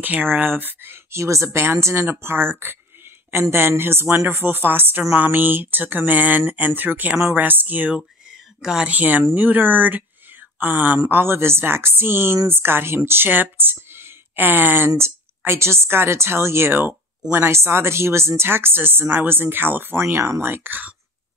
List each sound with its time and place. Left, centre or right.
0.0 s speech: right
1.1 s a woman's voice: right
15.0 s a woman's voice: right